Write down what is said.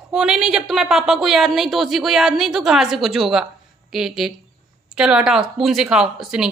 होने नहीं, जब तुम्हारे पापा को याद नहीं, तोसी को याद नहीं, तो कहाँ से कुछ होगा केक। चलो हटाओ, स्पून से खाओ, उससे नहीं।